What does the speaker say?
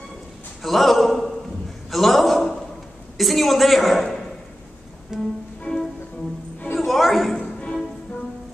Hello? Hello? Is anyone there? Who are you?